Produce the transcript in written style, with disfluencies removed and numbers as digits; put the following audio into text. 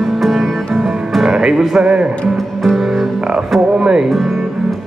He was there for me.